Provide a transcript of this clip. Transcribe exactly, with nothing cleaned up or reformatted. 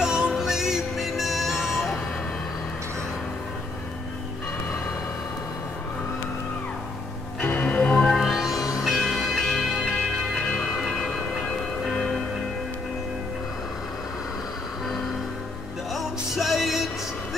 Don't leave me now. Don't say it's